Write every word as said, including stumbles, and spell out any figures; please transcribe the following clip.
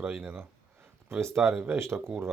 Ukrainy, no. Powie: stary, weź to, kurwa.